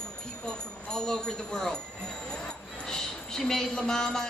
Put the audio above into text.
For people from all over the world. She made MaMa